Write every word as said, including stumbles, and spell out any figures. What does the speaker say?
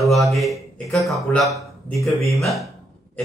දරුවාගේ එක කකුලක් දිගවීම.